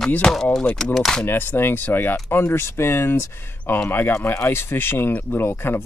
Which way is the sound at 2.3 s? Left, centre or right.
Left.